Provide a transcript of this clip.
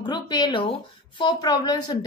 Group ఏలో 4 problems ఉంటాయి.